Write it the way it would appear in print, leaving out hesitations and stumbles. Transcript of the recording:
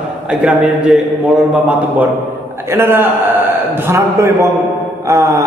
গ্রামের যে মোড়ল বা মাতব্বর, এনারা ধনাঢ্য এবং